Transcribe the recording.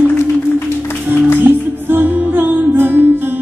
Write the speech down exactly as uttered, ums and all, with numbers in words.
ที่สับสนร้อนรนจน